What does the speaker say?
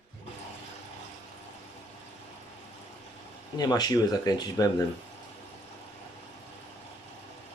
Nie ma siły zakręcić bębnem.